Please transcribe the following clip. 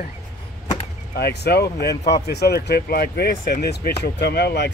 Like so. Then pop this other clip like this, and this bitch will come out like